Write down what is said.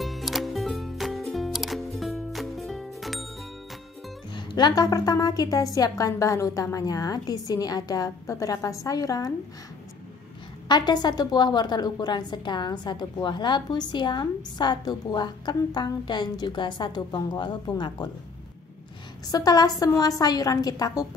Langkah pertama, kita siapkan bahan utamanya. Di sini ada beberapa sayuran. Ada satu buah wortel ukuran sedang, satu buah labu siam, satu buah kentang, dan juga satu bonggol bunga kol. Setelah semua sayuran kita kupas,